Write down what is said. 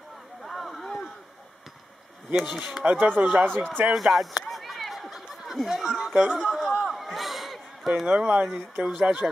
Ježiš, ale toto už asi chcel dať. To je normálne, to už začal.